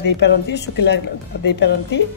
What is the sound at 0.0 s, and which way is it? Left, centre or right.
A woman's voice, left.